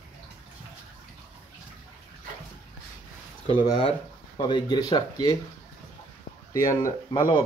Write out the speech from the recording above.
Så kollar vi här. Har vi Grishaki. Det är en Malawi.